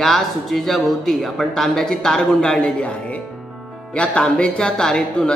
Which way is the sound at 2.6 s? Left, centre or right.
Left.